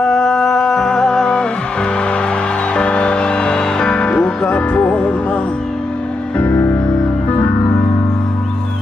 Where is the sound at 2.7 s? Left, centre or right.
Left.